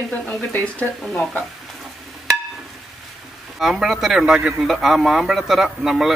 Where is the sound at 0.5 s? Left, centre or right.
Left.